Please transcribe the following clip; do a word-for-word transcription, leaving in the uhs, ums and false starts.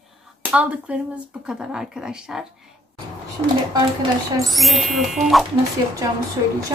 Aldıklarımız bu kadar arkadaşlar. Şimdi arkadaşlar size şurupu nasıl yapacağımı söyleyeceğim.